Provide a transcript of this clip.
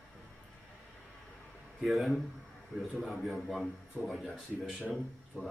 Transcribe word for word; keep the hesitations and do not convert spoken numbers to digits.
Kérem, hogy a továbbiakban fogadják szívesen tovább.